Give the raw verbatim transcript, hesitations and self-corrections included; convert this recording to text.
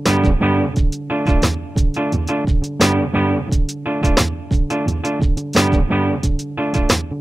(no speech)